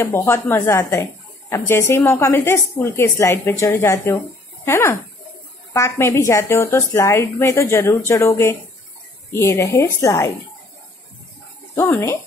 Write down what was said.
बहुत मजा आता है। अब जैसे ही मौका मिलता है स्कूल के स्लाइड पे चढ़ जाते हो, है ना। पार्क में भी जाते हो तो स्लाइड में तो जरूर चढ़ोगे। ये रहे स्लाइड, तो हमने।